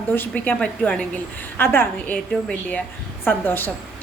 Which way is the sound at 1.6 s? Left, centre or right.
Left.